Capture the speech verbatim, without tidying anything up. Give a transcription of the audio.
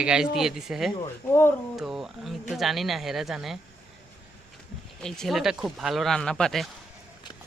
Guys দিয়ে দিছে হে। তো আমি তো জানি না, হেরা জানে। এই ছেলেটা খুব ভালো রান্না পারে।